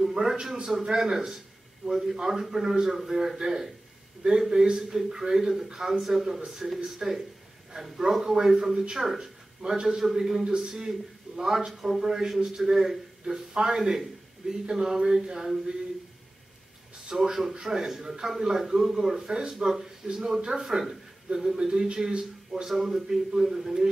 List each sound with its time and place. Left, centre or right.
0.0 s a man's voice: centre
17.1 s a man's voice: centre